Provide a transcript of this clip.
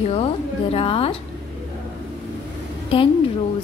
Here there are 10 rows.